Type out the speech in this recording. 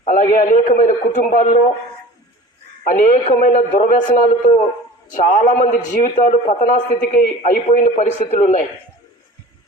అలాగే అనేకమైన కుటుంబాల్లో అనేకమైన దుర్వ్యసనాలతో చాలామంది జీవితాలు పతనాస్థితికి అయిపోయిన పరిస్థితులు ఉన్నాయి.